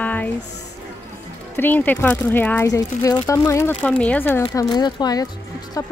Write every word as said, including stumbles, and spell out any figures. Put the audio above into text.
Reais, trinta e quatro reais. Aí tu vê o tamanho da tua mesa, né? O tamanho da toalha que tu tá.